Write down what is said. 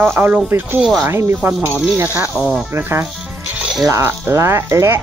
เอาลงไปคั่วให้มีความหอมนี่นะคะ ออกนะคะ และ